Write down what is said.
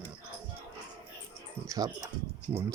ครับ หมุน